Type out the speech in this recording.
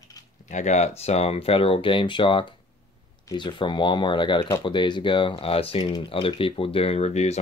I got some Federal Gameshock. These are from Walmart. I got a couple days ago. I've seen other people doing reviews